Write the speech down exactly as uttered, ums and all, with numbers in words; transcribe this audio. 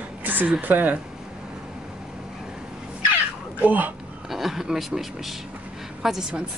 This is the plan. 哦，没事没事没事。花姐喜欢。